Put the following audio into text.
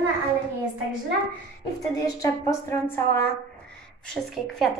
Ale nie jest tak źle. I wtedy jeszcze postrącała wszystkie kwiaty.